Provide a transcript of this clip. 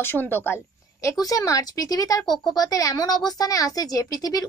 বসন্তকাল। 21শে মার্চ পৃথিবী তার কক্ষপথের এমন অবস্থানে আসে যে পৃথিবীর